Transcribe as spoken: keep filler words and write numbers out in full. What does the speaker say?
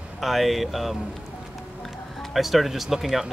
I um, I started just looking out into